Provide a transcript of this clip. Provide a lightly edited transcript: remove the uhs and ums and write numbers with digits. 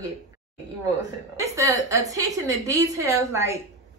Get emotional. It's the attention to details, like.